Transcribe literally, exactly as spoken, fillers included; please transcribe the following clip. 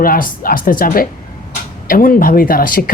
আসতে চাবে, এমনভাবেই তারা শিক্ষা।